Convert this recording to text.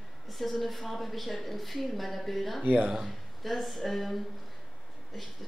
Ist ja so eine Farbe, habe ich ja in vielen meiner Bilder. Ja. Ich